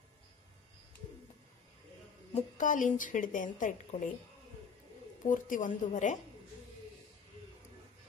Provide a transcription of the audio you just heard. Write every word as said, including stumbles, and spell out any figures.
ಮುಕ್ಕಾಲು ಇಂಚ್ ಹಿಡಿದೆ ಅಂತ ಇಟ್ಕೊಳ್ಳಿ, ಪೂರ್ತಿ ಒಂದೂವರೆ.